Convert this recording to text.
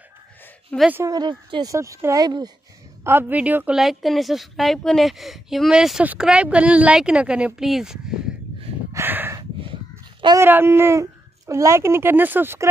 वैसे मेरे सब्सक्राइब, आप वीडियो को लाइक करें, सब्सक्राइब करें, ये मेरे सब्सक्राइब करें, लाइक ना करें प्लीज़। अगर आपने लाइक नहीं करना, सब्सक्राइब।